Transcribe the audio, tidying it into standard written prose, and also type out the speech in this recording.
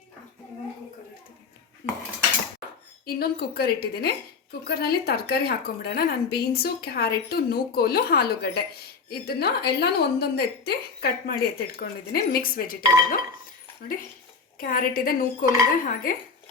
ಇನ್ನೊಂದು ಕುಕ್ಕರ್ ಇಡ್ತೀನಿ. ಇನ್ನೊಂದು ಕುಕ್ಕರ್ ಇಟ್ಟಿದ್ದೀನಿ. ಕುಕ್ಕರ್ನಲ್ಲಿ ತರಕಾರಿ ಹಾಕ್ಕೊಂಬಿಡೋಣ. ನಾನು ಬೀನ್ಸು, ಕ್ಯಾರೆಟು, ನೂಕೋಲು, ಆಲೂಗಡ್ಡೆ ಇದನ್ನು ಎಲ್ಲನೂ ಒಂದೊಂದು ಎತ್ತಿ ಕಟ್ ಮಾಡಿ ಎತ್ತಿಟ್ಕೊಂಡಿದ್ದೀನಿ. ಮಿಕ್ಸ್ ವೆಜಿಟೇಬಲು ನೋಡಿ, ಕ್ಯಾರೆಟ್ ಇದೆ, ನೂಕೋಲಿದೆ, ಹಾಗೆ.